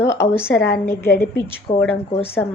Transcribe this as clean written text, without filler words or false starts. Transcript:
అవసరాన్ని గడిపించుకోవడం కోసం.